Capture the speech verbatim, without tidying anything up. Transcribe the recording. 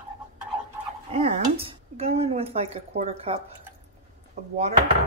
And go in with like a quarter cup of water.